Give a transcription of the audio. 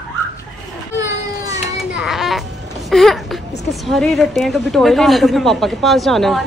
इसके सारे रट्टे हैं, कभी टॉय लेना, कभी पापा के पास जाना है।